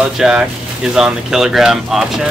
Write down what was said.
Jack is on the kilogram option.